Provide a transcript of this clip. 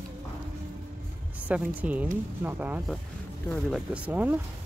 17, not bad, but I don't really like this one.